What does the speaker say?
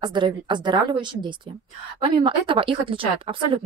оздоравливающим действием. Помимо этого, их отличает абсолютно